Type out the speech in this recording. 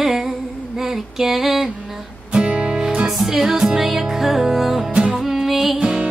And again. I still smell your cologne on me.